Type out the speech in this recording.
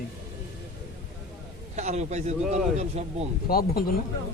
আরো পাইছে দোকান দোকান সব বন্ধ। সব বন্ধ না।